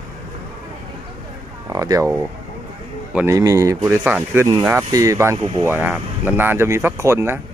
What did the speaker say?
เดี๋ยว วันนี้มีผู้โดยสารขึ้นนะครับ ที่บ้านคูบัวนะครับ นานๆจะมีสักคนนะ